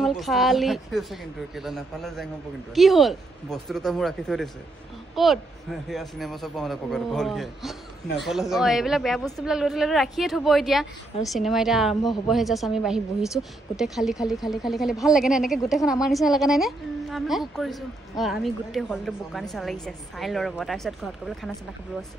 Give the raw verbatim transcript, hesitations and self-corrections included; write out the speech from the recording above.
হ'ল খালী। কিন্তু কেইটা নাপালে জেং হ'ব কিন্তু। কি হ'ল? বস্তু এটা মোৰ ৰাখি থৈ দিছে। ক'ত? সেয়া চিনেমা চাব আহোঁতে পকেটৰ পৰা উলিয়াই নাপালে। অঁ, এইবিলাক বেয়া বস্তুবিলাক লৈ থ'লেতো ৰাখিয়ে থ'ব এতিয়া। আৰু চিনেমা এতিয়া আৰম্ভ হ'বহে জাষ্ট, আমি আহি বহিছোঁ, গোটেই খালী খালী খালী খালী খালী। ভাল লাগে নে এনেকৈ? গোটেইখন আমাৰ নিচিনা লগা নাই নে? আমি বুক কৰিছোঁ। অঁ, আমি গোটেই হলটো বুক কৰা নিচিনা লাগিছে। চাই লওঁ ৰ'ব, তাৰপিছত ঘৰত গৈ পেলাই খানা চানা খাবলৈও আছে।